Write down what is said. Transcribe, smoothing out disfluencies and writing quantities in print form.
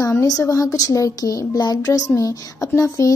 सामने से वहाँ कुछ लड़के ब्लैक ड्रेस में अपना फेस।